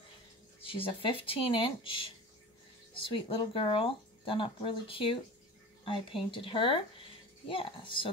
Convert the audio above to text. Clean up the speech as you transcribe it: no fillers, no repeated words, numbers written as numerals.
She's a 15-inch sweet little girl, done up really cute. I painted her. Yeah, so.